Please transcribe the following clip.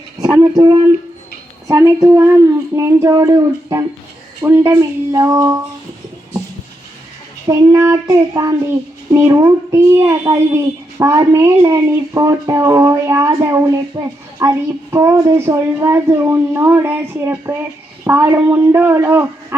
சமத்துவம் சமத்துவம் நெஞ்சோடு உண்டமில்லோ. தென்னாட்டு காந்தி நீர் ஊட்டிய கல்வி, பார்மேல நீர் போட்ட ஓயாத உழைப்பு, அது இப்போது சொல்வது உன்னோட சிறப்பு. பாலும் உண்டோலோ.